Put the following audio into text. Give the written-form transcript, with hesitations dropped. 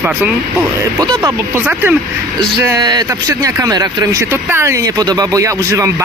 Smartfon podoba, bo poza tym, że ta przednia kamera, która mi się totalnie nie podoba, bo ja używam